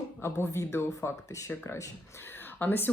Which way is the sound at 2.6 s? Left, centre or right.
Left.